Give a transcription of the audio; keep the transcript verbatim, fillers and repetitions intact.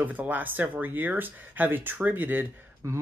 Over the last several years have attributed